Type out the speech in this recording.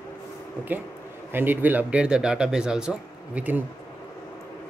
Okay, and it will update the database also within.